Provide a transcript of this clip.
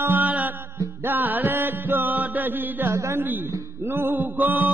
Darekto da shi da gandi Nuhu ko.